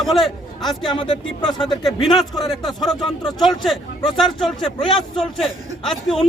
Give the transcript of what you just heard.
বলে আজকে আমাদের তিপ্রাসাদেরকে বিনাশ করার একটা ষড়যন্ত্র চলছে, প্রচার চলছে, প্রয়াস চলছে। আজকে।